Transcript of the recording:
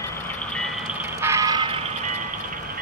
(no speech)